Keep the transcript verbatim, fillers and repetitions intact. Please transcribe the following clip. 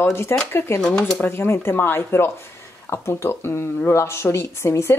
Logitech, che non uso praticamente mai, però appunto mh, lo lascio lì se mi serve.